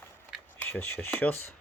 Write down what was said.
Щас, щас, щас.